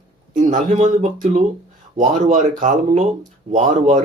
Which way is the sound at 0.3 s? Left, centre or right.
Right.